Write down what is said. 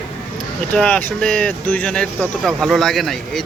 এটা আসলে দুইজনের ততটা ভালো লাগে নাই। এই।